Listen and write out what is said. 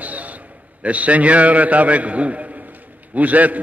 Le Seigneur est avec vous. Vous êtes